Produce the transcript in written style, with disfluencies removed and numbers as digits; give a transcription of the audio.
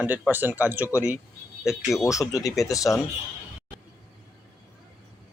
100% কার্যকরী একটি ওষুধ যদি পেতে চান।